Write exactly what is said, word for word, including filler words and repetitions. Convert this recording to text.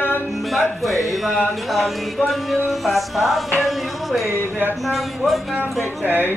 Bất quỷ vạn thần quân như Phật pháp viên hữu vì Việt Nam quốc Nam Định tỉnh.